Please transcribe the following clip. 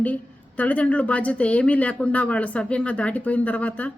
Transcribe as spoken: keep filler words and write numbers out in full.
తల్లిదండ్రుల బాధ్యత ఏమీ లేకుండా వాళ్ళు సవ్యంగా దాటిపోయిన తర్వాత.